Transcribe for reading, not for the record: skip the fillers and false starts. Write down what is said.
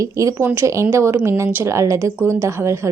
இதுபோன்ற எந்த ஒரு மின்னஞ்சல் அல்லது குறுந்தகவல்களும்.